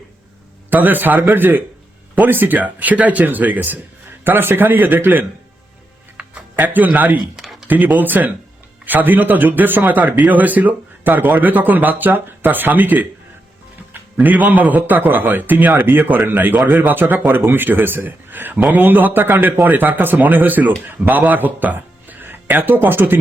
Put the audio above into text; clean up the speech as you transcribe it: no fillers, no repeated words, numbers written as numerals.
তাদের সার্ভের যে পলিসিটা সেটাই চেঞ্জ হয়ে গেছে। তারা সেখানে গিয়ে দেখলেন একজন নারী, তিনি বলছেন স্বাধীনতা যুদ্ধের সময় তার বিয়ে হয়েছিল, তার গর্ভে তখন বাচ্চা, তার স্বামীকে নির্মমভাবে হত্যা করা হয়, তিনি আর বিয়ে করেন নাই, গর্ভের বাচ্চাটা পরে ভূমিষ্ঠ হয়েছে। বঙ্গবন্ধু হত্যাকাণ্ডের পরে তার কাছে মনে হয়েছিল বাবার হত্যা, এত কষ্ট তিনি।